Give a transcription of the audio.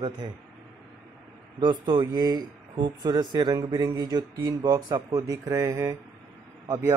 है। दोस्तों, ये खूबसूरत से रंग बिरंगी जो तीन बॉक्स आपको दिख रहे हैं, अभी।